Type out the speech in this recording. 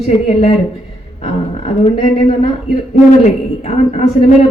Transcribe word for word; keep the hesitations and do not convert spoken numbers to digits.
ശരി, എല്ലാവരും. ആ, അതുകൊണ്ട് തന്നെ എന്ന് പറഞ്ഞാൽ, ഇത് ഞാൻ പറഞ്ഞില്ലേ, ആ ആ സിനിമയിൽ.